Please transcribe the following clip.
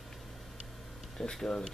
Just goes.